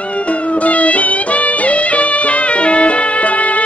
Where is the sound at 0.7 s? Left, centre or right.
Left.